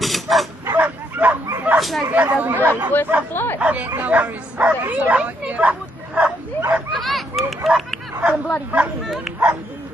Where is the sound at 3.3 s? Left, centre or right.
Left.